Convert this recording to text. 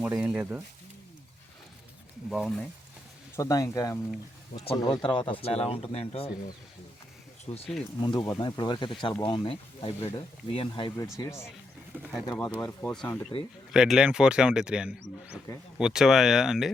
కూడా ఏం లేదు, బాగుంది. చూద్దాం ఇంకా కొన్ని రోజుల తర్వాత అసలు ఎలా ఉంటుంది ఏంటో చూసి ముందుకు పోదాం. ఇప్పటి వరకు అయితే చాలా బాగుంది hybrid, VN hybrid seeds, Hyderabad వారి 473. రెడ్ లైన్ 473 అండి. ఓకే. ఉత్సవాయ అండి.